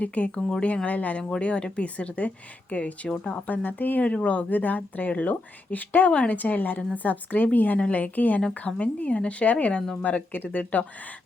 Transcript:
കേക്കും കൂടി ഞങ്ങളെല്ലാവരും കൂടി ഓരോ പീസ് എടുത്ത് കഴിച്ചു കേട്ടോ. അപ്പോൾ ഇന്നത്തെ ഈ ഒരു വ്ളോഗ് ഇതാ അത്രയേ ഉള്ളൂ. ഇഷ്ടമാണെന്ന് വെച്ചാൽ എല്ലാവരും ഒന്ന് സബ്സ്ക്രൈബ് ചെയ്യാനോ ലൈക്ക് ചെയ്യാനോ കമൻറ്റ് ചെയ്യാനോ ഷെയർ ചെയ്യാനൊന്നും മറക്കരുത് കേട്ടോ.